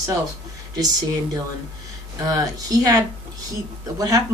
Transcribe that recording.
Myself, just seeing Dylan. What happened.